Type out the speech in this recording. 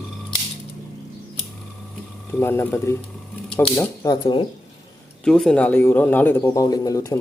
ဒီမှာ number 3ဟုတ်ပြီနော်။အဲ့ဒါဆိုရင်ကြိုးစင်တာလေးကိုတော့နားလည်သဘောပေါက်လိမ့်မယ်လို့ထင်